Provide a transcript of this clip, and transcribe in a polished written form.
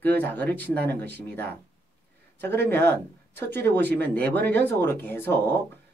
자그를 친다는 것입니다. 자, 그러면 첫 줄에 보시면 네 번을 연속으로 계속.